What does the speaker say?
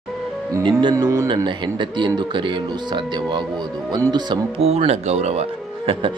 ನಿನ್ನನ್ನು ನನ್ನ ಹೆಂಡತಿ ಎಂದು ಕರೆಯಲು ಸಾಧ್ಯವಾಗುವುದು ಒಂದು ಸಂಪೂರ್ಣ ಗೌರವ.